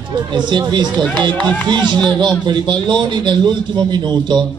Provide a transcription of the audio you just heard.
E si è visto che è difficile rompere i palloni nell'ultimo minuto.